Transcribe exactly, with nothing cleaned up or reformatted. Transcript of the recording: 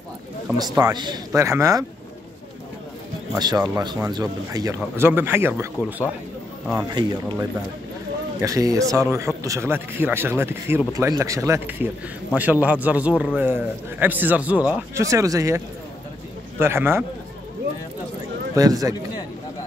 خمسطعش. طير حمام؟ ما شاء الله يا اخوان، زومبي محير، هذا زومبي محير بيحكوا له صح؟ آه محير، الله يبارك. يا أخي صاروا يحطوا شغلات كثير على شغلات كثير وبيطلع لك شغلات كثير ما شاء الله. هذا زرزور، آه، عبسي زرزور. آه شو سعره زي هيك؟ طير حمام؟ طير زق.